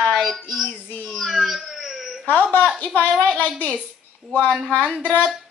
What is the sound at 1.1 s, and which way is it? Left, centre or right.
Wail, centre.